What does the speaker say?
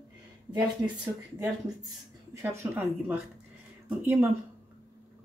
Werf mich zurück, werf mich zurück. Ich habe schon angemacht. Und immer.